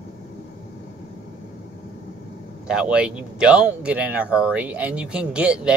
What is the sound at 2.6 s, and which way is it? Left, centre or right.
Speech, centre.